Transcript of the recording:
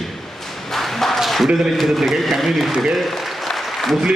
விடுதலை சிறுத்தைகள், கம்யூனிஸ்டுகள், முஸ்லிம்.